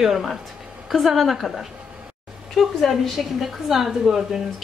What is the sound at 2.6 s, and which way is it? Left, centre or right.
Speech, centre.